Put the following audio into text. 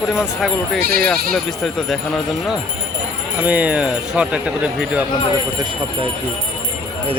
পরিমাণ ছাগল ওঠে এটাই আসলে বিস্তারিত দেখানোর জন্য আমি শর্ট একটা করে ভিডিও আপনাদের প্রত্যেক সপ্তাহে একটু।